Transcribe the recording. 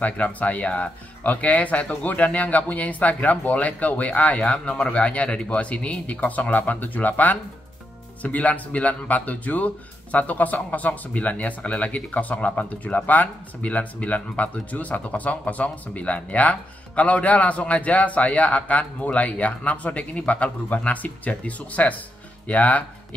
Instagram saya. Oke, saya tunggu, dan yang nggak punya Instagram boleh ke WA ya. Nomor WA-nya ada di bawah sini di 0878 9947 1009 ya. Sekali lagi di 0878 9947 1009 ya. Kalau udah langsung aja saya akan mulai ya. 6 zodiak ini bakal berubah nasib jadi sukses ya.